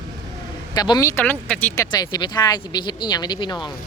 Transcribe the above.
ก็บ่มีกำลังกระจิตกระใจสิไปถ่าย สิไปเฮ็ดอีหยังเลยเด้พี่น้อง